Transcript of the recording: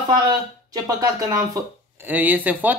Afară, ce păcat că n-am Este foarte.